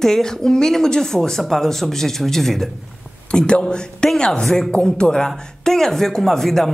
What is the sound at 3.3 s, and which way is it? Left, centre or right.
Speech, left.